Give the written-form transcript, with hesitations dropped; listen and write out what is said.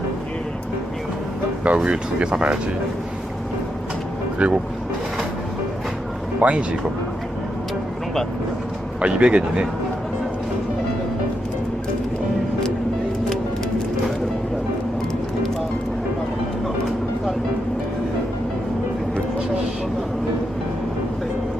나 우유 두 개 사가야지. 그리고 빵이지 이거. 그런 거 같은데. 아, 200엔이네. 170.